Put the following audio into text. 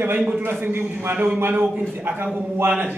Vaingotora senge kuti mwana uyu mwana wokunzi akangomuwana.